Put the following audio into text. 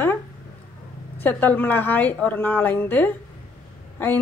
செத்தல் மிளகாய் ஒரு 4-5.